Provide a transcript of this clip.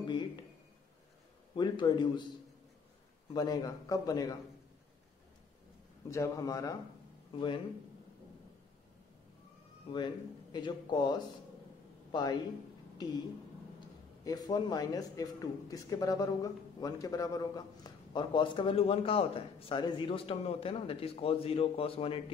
Bit will produce, बनेगा, कब बनेगा? जब हमारा when ये जो cos pi t f1 minus f2 किसके बराबर होगा? 1 के बराबर होगा। और cos का वैल्यू 1 कहाँ होता है? सारे जीरो टर्म में होते हैं ना, that is cos 0, cos 180।